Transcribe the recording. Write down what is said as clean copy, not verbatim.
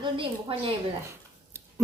รุ่นนี้บ่ค่อยใหญ่ไปเลย